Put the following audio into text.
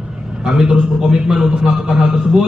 Kami terus berkomitmen untuk melakukan hal tersebut.